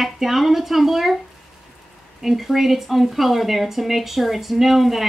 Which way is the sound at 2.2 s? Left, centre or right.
Centre.